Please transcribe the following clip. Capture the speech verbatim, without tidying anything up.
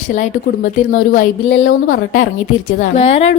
സ്പെഷ്യലായിട്ട് കുടുംബത്തിരുന്ന ഒരു വൈബില്ലല്ലോ എന്ന് പറഞ്ഞിട്ട് ഇറങ്ങി തിരിച്ചതാണ്. വേറെ.